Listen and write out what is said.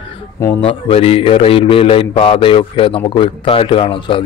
3 വരി railway line പാതയൊക്കെ നമുക്ക് വ്യക്തമായിട്ട് കാണാൻ സാധിക്കും.